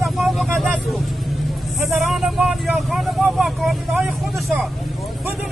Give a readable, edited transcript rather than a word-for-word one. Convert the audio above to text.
دفاع مقدس بود. پدران ما، نیاکان ما با کالیدهای خودشان بدون.